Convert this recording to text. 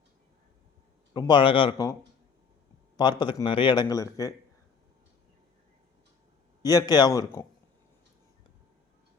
ரொம்ப அழகாக இருக்கும். பார்ப்பதற்கு நிறைய இடங்கள் இருக்குது. இயற்கையாகவும் இருக்கும்.